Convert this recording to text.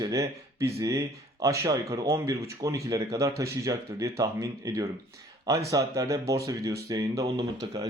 Bizi aşağı yukarı 11.30-12'lere kadar taşıyacaktır diye tahmin ediyorum. Aynı saatlerde borsa videosu yayında, onu da mutlaka.